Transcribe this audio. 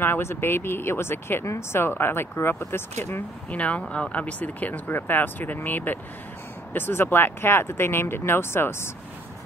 I was a baby, it was a kitten, so I like grew up with this kitten, you know. Obviously the kittens grew up faster than me, but this was a black cat that they named it Nosos.